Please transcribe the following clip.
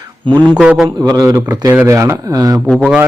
മുൻകോപം ഇവരുടെ ഒരു പ്രത്യേകതയാണ്. ഉപകാരം.